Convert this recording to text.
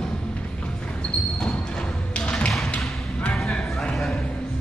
9-10. 9-10.